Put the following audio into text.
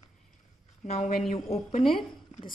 Now when you open it, this